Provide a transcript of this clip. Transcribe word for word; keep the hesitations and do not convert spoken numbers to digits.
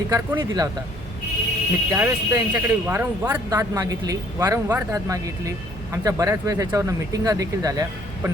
अधिकार कोणी दिला होता? मी त्यावेळेस सुद्धा यांच्याकडे वारंवार दाद मागितली, वारंवार दाद मागितली. आमच्या बऱ्याच वेळेस याच्यावरनं मिटिंगा देखील झाल्या, पण.